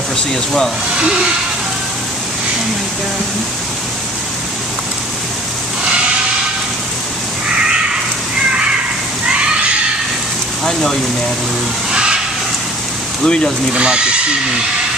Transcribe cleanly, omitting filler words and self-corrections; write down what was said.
Leprosy as well. Oh my god. I know you're mad, Louie. Louie doesn't even like to see me.